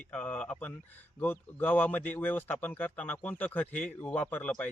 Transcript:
आपण गव्हामध्ये व्यवस्थापन करताना कोणतं खत हे वापरलं पाहिजे?